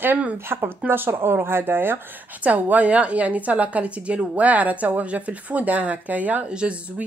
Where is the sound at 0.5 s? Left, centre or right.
Right.